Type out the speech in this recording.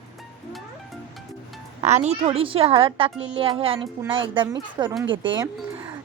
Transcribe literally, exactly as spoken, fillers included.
आणि थोडीशी हळद टाकलेली आहे आणि पुन्हा एकदा मिक्स करून घेते.